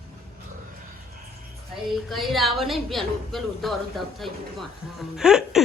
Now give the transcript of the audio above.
કઈ કઈ આવે નહીં, પેલું પેલું દોરું ધપ થઈ ગયું માથું.